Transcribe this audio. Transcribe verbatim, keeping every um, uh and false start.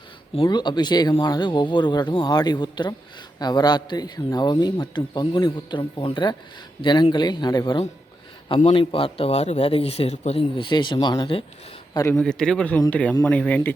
முழு அபிஷேகமானது ஒவ்வொரு வருடமும் ஆடி உத்திரம், நவராத்திரி, நவமி மற்றும் பங்குனி உத்திரம் போன்ற தினங்களில் நடைபெறும். அம்மனை பார்த்தவாறு வேதகீசர் இருப்பது இங்கு விசேஷமானது. அருள்மிகு திரிபுர சுந்தரி அம்மனை வேண்டி.